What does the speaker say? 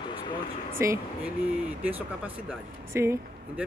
Transporte, Sim. ele tem sua capacidade. Sim.